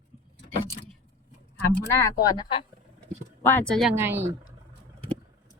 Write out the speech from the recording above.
ถามหัวหน้าก่อนนะคะ ว่าจะยังไง